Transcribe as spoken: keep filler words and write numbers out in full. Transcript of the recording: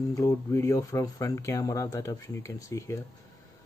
Include video from front camera, that option you can see here.